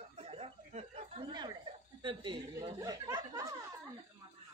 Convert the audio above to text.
അവിടെ.